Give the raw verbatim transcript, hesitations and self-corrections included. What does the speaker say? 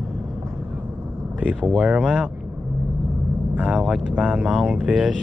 People wear them out. I like to find my own fish.